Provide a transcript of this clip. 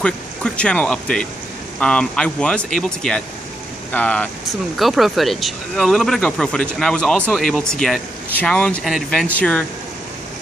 Quick channel update. I was able to get some GoPro footage. A little bit of GoPro footage, and I was also able to get Challenge and Adventure.